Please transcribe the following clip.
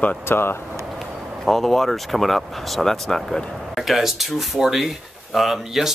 But all the water's coming up, so that's not good. All right, guys, 2:40.